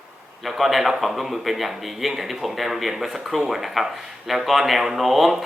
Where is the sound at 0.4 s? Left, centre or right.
Centre.